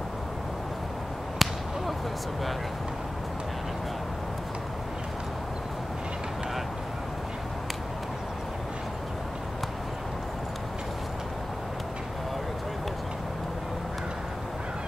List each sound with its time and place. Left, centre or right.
1.4 s whip: centre